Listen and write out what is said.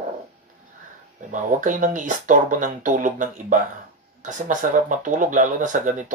Diba? Huwag kayo nang iistorbo ng tulog ng iba. Kasi masarap matulog, lalo na sa ganito.